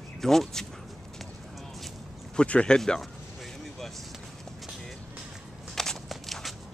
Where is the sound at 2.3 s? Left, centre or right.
Left.